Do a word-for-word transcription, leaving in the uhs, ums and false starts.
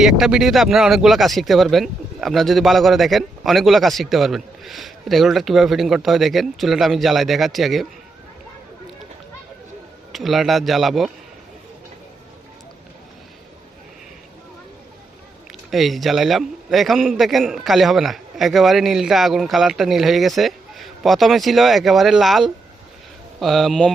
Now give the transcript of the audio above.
একটা ভিডিওতে আপনারা অনেকগুলো কাজ শিখতে পারবেন, আপনারা যদি ভালো করে দেখেন অনেকগুলো কাজ শিখতে পারবেন। রেগুলেটর কীভাবে ফিটিং করতে হয় দেখেন। চুলাটা আমি জ্বালাই দেখাচ্ছি আগে, চুলাটা জ্বালাবো, এই জ্বালাইলাম। এখন দেখেন কালি হবে না, একেবারে নীলটা আগুন কালারটা নীল হয়ে গেছে। প্রথমে ছিল একেবারে লাল, মোম।